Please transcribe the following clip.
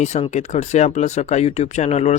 मी संकेत खडसे आपलं सकाळ यूट्यूब चॅनलवर.